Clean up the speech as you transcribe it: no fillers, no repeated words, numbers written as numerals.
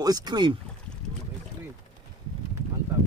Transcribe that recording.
Es krim. Es krim. Mantap.